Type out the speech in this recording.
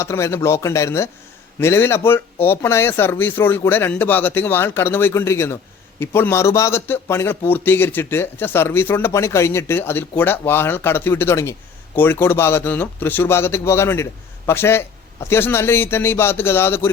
മാത്രമായിരുന്നു ബ്ലോക്ക് ഉണ്ടായിരുന്നത്. നിലവിൽ അപ്പോൾ ഓപ്പണായ സർവീസ് റോഡിൽ കൂടെ രണ്ട് ഭാഗത്തേക്കും വാഹനം കടന്നുപോയിക്കൊണ്ടിരിക്കുന്നു. ഇപ്പോൾ മറുഭാഗത്ത് പണികൾ പൂർത്തീകരിച്ചിട്ട്, വെച്ചാൽ സർവീസ് റോഡിന്റെ പണി കഴിഞ്ഞിട്ട് അതിൽ കൂടെ വാഹനങ്ങൾ കടത്തിവിട്ട് തുടങ്ങി, കോഴിക്കോട് ഭാഗത്തു നിന്നും തൃശ്ശൂർ ഭാഗത്തേക്ക് പോകാൻ വേണ്ടിയിട്ട്. പക്ഷേ അത്യാവശ്യം നല്ല രീതിയിൽ തന്നെ ഈ ഭാഗത്ത് ഗതാഗത.